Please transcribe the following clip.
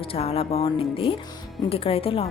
చాలా బాగుండింది. ఇంక ఇక్కడైతే.